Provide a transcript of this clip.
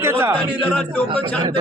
बोलताना जरा डोकं शांत.